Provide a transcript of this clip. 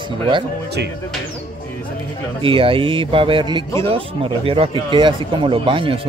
Igual. Sí. Y ahí va a haber líquidos, me refiero a que quede así como los baños.